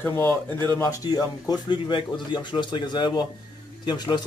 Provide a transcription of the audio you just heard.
Können wir entweder machst du die am Kotflügel weg oder die am Schlossträger selber. Die am Schlossträger.